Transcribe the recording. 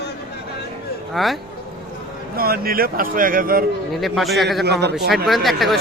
হ্যাঁ, না নিলে 500 1000। নিলে 500 1000 কম হবে। 60 বলেন তো, একটা করে।